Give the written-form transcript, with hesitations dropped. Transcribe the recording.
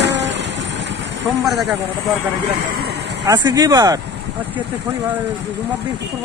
সোমবার দেখা করা দরকার। আজকে কি বার? আজকে হচ্ছে শনিবার, জুম্মার দিন, শুক্রবার।